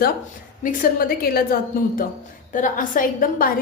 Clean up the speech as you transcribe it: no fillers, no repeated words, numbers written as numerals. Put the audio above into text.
मिक्सरमध्ये केलं जात नव्हतं, तर असं एकदम बारीक.